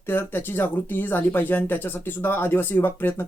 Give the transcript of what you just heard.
तर त्याची जागृतीही झाली पाहिजे आणि त्याच्यासाठी सुद्धा आदिवासी विभाग प्रयत्न.